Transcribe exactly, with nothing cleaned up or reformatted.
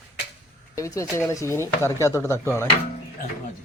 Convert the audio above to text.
വേവിച്ച് വെച്ചേക്കുന്ന ചീനി കറിക്കകത്തോട്ട് തട്ടുവാണേ.